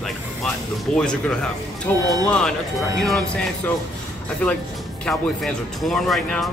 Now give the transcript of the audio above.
Like, the boys are gonna have toe on line. That's what you know what I'm saying? So I feel like Cowboy fans are torn right now.